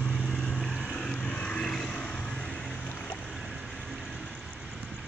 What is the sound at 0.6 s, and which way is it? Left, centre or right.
Vehicle, centre.